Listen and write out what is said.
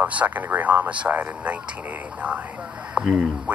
Of second-degree homicide in 1989.